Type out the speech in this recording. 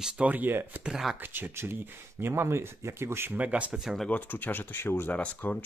Historię w trakcie, czyli nie mamy jakiegoś mega specjalnego odczucia, że to się już zaraz kończy.